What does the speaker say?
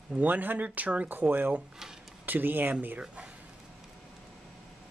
100 turn coil to the ammeter.